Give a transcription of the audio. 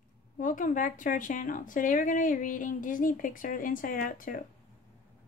Welcome back to our channel. Today we're going to be reading Disney Pixar's Inside Out 2.